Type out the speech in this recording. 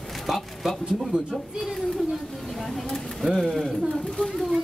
막 제목이 뭐였죠? 찌르는 소녀들이라 해가지고 네. 그래서 태권도.